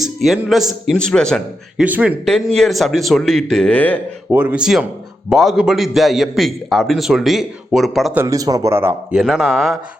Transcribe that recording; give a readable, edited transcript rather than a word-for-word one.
Endless inspiration, it's been 10 years அப்படின்னு சொல்லிட்டு ஒரு விஷயம், பாகுபலி த எப்பிக் அப்படின்னு சொல்லி ஒரு படத்தை ரிலீஸ் பண்ண போகிறாராம். என்னன்னா,